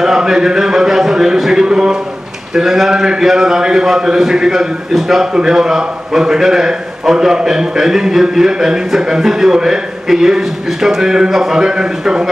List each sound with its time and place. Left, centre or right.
0.0 s a man's voice: centre